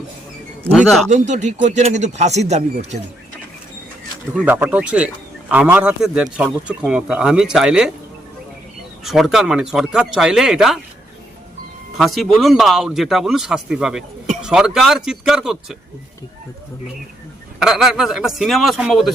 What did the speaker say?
উনি তদন্ত ঠিক করছে না, কিন্তু ফাঁসির দাবি করছেন। দেখুন, ব্যাপারটা হচ্ছে আমার হাতে সর্বোচ্চ ক্ষমতা, আমি চাইলে সরকার, মানে সরকার চাইলে এটা ফাঁসি বলুন বা যেটা বলুন শাস্তি পাবে। সরকার চিৎকার করছে, একটা সিনেমা সম্ভবত।